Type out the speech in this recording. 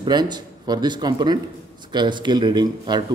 Branch for this component, scale reading R2.